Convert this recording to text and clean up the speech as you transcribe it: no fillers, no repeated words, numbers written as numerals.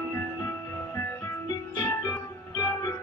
(no speech)